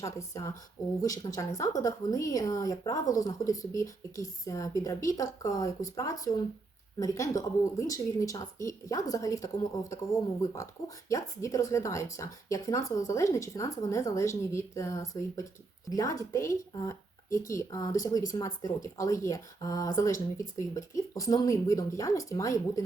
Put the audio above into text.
Навчатися у вищих навчальних закладах, вони, як правило, знаходять собі якийсь підробіток, якусь працю на вікенду або в інший вільний час. І як взагалі в такому випадку, як ці діти розглядаються, як фінансово залежні чи фінансово незалежні від своїх батьків? Для дітей, які досягли 18 років, але є залежними від своїх батьків, основним видом діяльності має бути